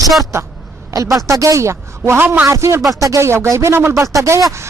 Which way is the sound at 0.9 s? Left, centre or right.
Right.